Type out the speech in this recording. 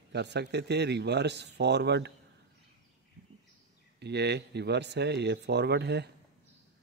कर सकते थे, रिवर्स फॉरवर्ड, ये रिवर्स है, ये फॉरवर्ड है।